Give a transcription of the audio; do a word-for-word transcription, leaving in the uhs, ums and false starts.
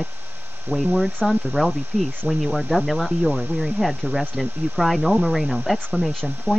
Wayward son, there will be peace when you are done. Lay your weary head to rest and you cry no Moreno exclamation point.